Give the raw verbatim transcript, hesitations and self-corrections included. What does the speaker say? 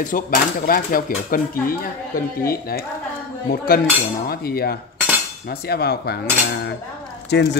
Shop bán cho các bác theo kiểu cân ký nhá, cân ký đấy. Một cân của nó thì nó sẽ vào khoảng trên dưới.